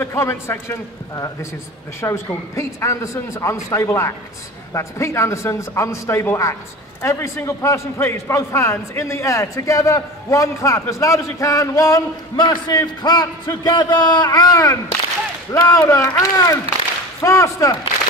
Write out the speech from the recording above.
The comment section, the show's called Pete Anderson's Unstable Acts. That's Pete Anderson's Unstable Acts. Every single person, please, both hands in the air, together, one clap, as loud as you can, one massive clap together, and louder, and faster.